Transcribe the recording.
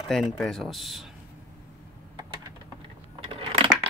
10 pesos.